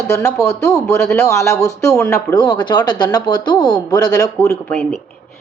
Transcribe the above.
దున్నపోతూ బురదలో అలా వస్తూ ఉన్నప్పుడు ఒక చోట దున్నపోతూ బురదలో కూరుకుపోయింది.